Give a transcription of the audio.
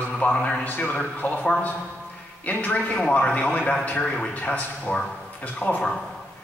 In the bottom there, and you see over there coliforms? In drinking water, the only bacteria we test for is coliform.